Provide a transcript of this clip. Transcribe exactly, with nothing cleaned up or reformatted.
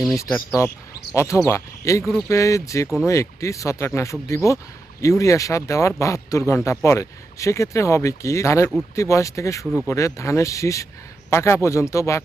Mister top অথবা এই গ্রুপে যে কোনো একটি ছত্রাকনাশক দিব ইউরিয়া সার দেওয়ার বাহাত্তর ঘন্টা পরে। সেক্ষেত্রে হবে কি, ধানের উঠতি বয়স থেকে শুরু করে ধানের শীষ পাকা পর্যন্ত বা।